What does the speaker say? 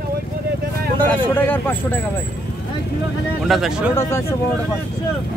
400 টাকা আর 500 টাকা ভাই। কোনটা 400? ছোটটা 400, বড়টা 500।